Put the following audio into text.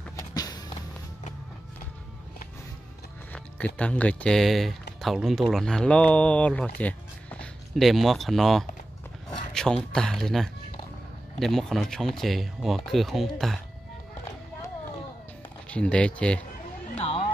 Cứ tăng người chè thầu luôn tu là nó lo lo chè để mua khả nó trong ta lên nè, để mua khả nó trong chè và cứ không ta chỉ để chè.